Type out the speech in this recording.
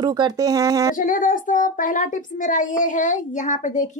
शुरू करते हैं। तो चलिए दोस्तों, पहला टिप्स मेरा ये है, यहाँ पे देखिए।